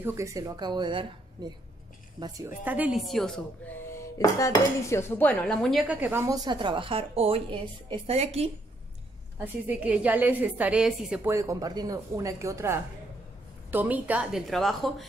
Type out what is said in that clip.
Dijo que se lo acabo de dar. Mira, vacío. Está delicioso. Está delicioso. Bueno, la muñeca que vamos a trabajar hoy es esta de aquí. Así es de que ya les estaré, si se puede, compartiendo una que otra tomita del trabajo.